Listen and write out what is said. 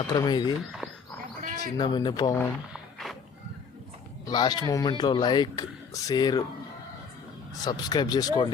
మాత్రమే ఇది చిన్న విన్నపం. లాస్ట్ మూమెంట్లో like, share, subscribe చేసుకోండి.